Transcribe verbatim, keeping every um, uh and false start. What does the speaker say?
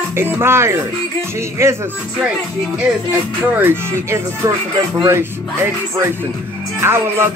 admire. She is a strength. She is a courage. She is a source of inspiration. Inspiration. I would love